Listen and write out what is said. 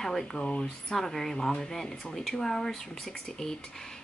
How it goes. It's not a very long event. It's only 2 hours from 6 to 8.